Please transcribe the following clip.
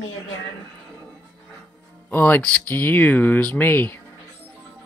Me again. Well, excuse me.